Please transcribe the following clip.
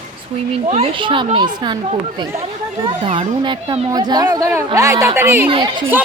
Swimming পুলের সামনে স্নান করতে। তো দারুণ একটা মজা। আমি অ্যাকচুয়ালি।